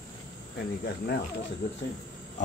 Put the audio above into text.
And he got nails. That's a good thing.